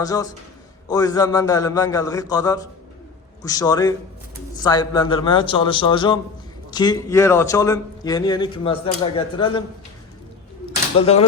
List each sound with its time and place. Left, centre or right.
0.0 s a man's voice: centre
11.0 s speech: centre